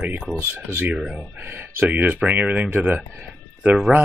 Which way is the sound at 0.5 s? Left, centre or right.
Right.